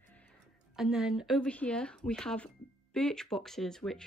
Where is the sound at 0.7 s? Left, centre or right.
Centre.